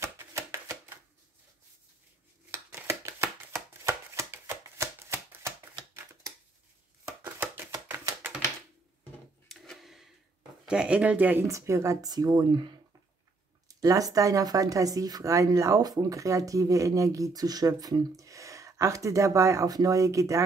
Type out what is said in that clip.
Der Engel der Inspiration. Lass deiner Fantasie freien Lauf, um kreative Energie zu schöpfen. Achte dabei auf neue Gedanken.